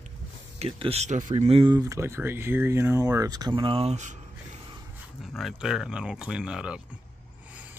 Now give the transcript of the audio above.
Get this stuff removed, like right here, you know, where it's coming off. And right there, and then we'll clean that up.